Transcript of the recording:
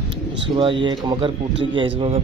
उसके बाद ये एक मगर कबूतरी की है, इसको।